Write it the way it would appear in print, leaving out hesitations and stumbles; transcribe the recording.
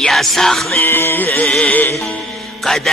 Yasaklı.